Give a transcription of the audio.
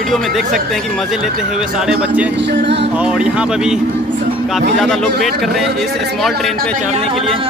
Video में देख सकते हैं कि मज़े लेते हुए सारे बच्चे, और यहाँ पर भी काफ़ी ज़्यादा लोग वेट कर रहे हैं इस स्मॉल ट्रेन पे चढ़ने के लिए।